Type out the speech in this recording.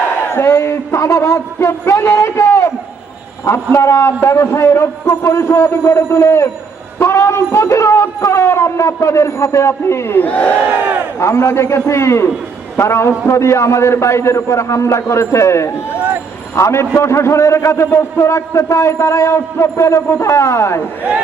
সেই চাঁদাবাজকে বেঁধে রেখে আপনারা ব্যবসায়ীর ঐক্য পরিষদ গড়ে তুলে চরম প্রতিরোধ করুন, আমরা আপনাদের সাথে আছি। আমরা দেখেছি তারা অস্ত্র দিয়ে আমাদের ভাইদের উপর হামলা করেছে। আমি প্রশাসনের কাছে প্রশ্ন রাখতে চাই, তারা এই অস্ত্র পেল কোথায়?